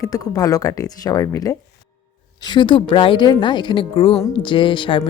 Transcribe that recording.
কিন্তু খুব ভালো কাটিয়েছি সবাই মিলে। শুধু ব্রাইডের না, এখানে গ্রুম যে শারমিন।